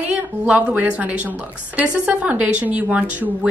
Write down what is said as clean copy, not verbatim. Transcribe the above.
I love the way this foundation looks. This is a foundation you want to